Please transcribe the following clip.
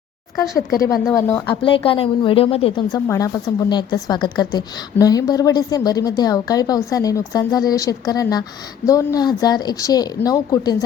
नमस्कार शेतकरी बांधवांनो, आपल्या एका नवीन व्हिडिओमध्ये तुमचं मनापासून पुन्हा एकदा स्वागत करते. नोव्हेंबर व डिसेंबरमध्ये अवकाळी पावसाने नुकसान झालेल्या शेतकऱ्यांना 2109 कोटींचा.